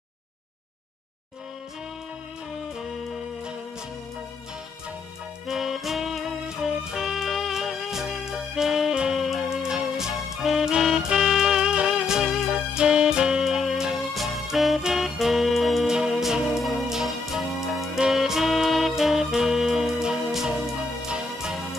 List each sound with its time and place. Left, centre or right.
5.5 s music: centre
9.2 s music: centre
14.8 s music: centre